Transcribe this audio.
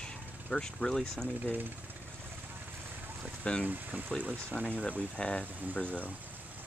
First really sunny day that's been completely sunny that we've had in Brazil.